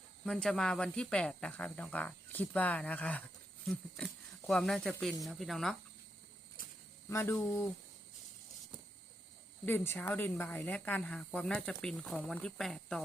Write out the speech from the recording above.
มันจะมาวันที่8นะคะพี่น้องค่ะคิดว่านะคะ ความน่าจะเป็นนะพี่น้องเนาะ มาดู เด่นเช้าเด่นบ่ายและการหาความน่าจะเป็นของวันที่8ต่อ